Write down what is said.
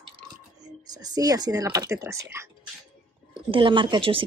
Es así, así de la parte trasera. De la marca Juicy.